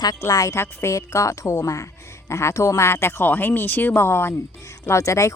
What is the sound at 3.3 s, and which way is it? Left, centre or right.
Speech, left.